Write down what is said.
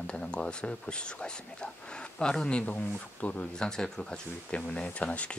되는 것을 보실 수가 있습니다. 빠른 이동 속도를 위상차 F를 가지고 있기 때문에 전환시킬